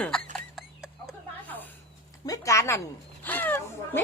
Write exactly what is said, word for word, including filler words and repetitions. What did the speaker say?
มีการนั่น